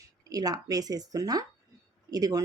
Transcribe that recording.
ఇలా వేసేస్తున్నా. ఇదిగోండి.